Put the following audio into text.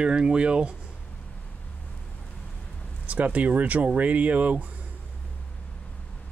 Steering wheel. It's got the original radio.